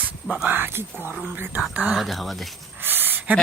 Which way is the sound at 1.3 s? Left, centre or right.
Right.